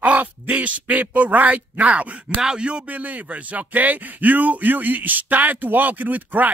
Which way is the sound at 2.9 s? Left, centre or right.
Right.